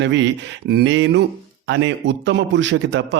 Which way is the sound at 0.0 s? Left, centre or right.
Right.